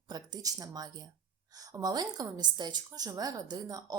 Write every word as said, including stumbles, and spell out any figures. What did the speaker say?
Практична магія. У маленькому містечку живе родина.